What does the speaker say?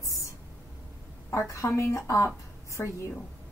Are coming up for you.